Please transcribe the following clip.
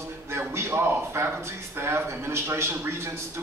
That we all, faculty, staff, administration, regents, students,